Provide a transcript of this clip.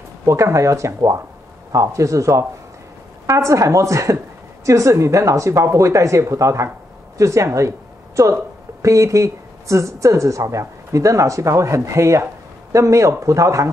我刚才有讲过啊，好，就是说阿兹海默症就是你的脑细胞不会代谢葡萄糖，就这样而已。做 PET 正子扫描，你的脑细胞会很黑啊，那没有葡萄糖。